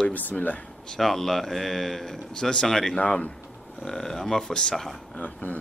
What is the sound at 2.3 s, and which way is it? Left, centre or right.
Speech, centre.